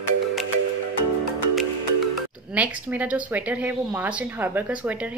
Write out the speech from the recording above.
Next मेरा जो sweater है वो mast and harbour का स्वेटर है।